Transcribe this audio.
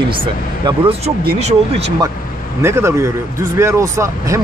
Genişse. Ya burası çok geniş olduğu için bak ne kadar uyarıyor. Düz bir yer olsa hem